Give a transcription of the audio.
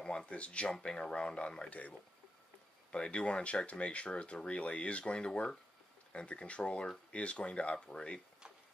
Want this jumping around on my table. But I do want to check to make sure that the relay is going to work and the controller is going to operate.